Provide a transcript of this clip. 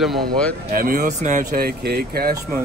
Them on what? Add me on Snapchat, K Cash Money.